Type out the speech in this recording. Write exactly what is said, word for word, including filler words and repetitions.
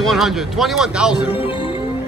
one hundred. twenty-one thousand.